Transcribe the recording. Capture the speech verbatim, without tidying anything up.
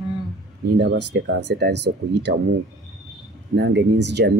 Nindaba City Council etandise okuyitamu, nange ninzija.